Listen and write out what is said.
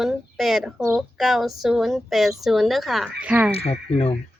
0869080เด้อค่ะ ค่ะ ครับพี่น้อง